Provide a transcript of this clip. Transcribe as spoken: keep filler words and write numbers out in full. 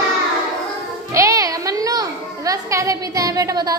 ए मन्नू, रस कैसे पीते हैं बेटा बता।